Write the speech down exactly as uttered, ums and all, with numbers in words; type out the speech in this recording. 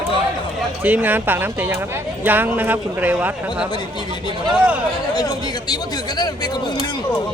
ทีมงานปากน้ำเตะยังครับ ยังนะครับ คุณเรวัตนะครับ ไอ้ยงดีกับตีมันถือกันได้เป็นกระบุงหนึ่ง.